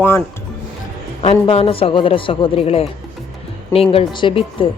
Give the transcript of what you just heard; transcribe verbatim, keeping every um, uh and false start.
Want. அன்பான சகோதர சகோதரிகளே, நீங்கள் ஜெபித்து.